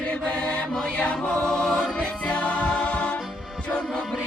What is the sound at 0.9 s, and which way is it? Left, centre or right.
Music, left.